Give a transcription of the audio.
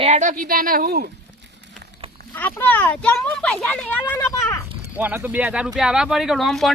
હેડો કીધા ને હું. આપડે જમ્બુ પૈસા નહીં આલવાના પા. ઓને તો 2000 રૂપિયા આલવા પડી કે લોમ.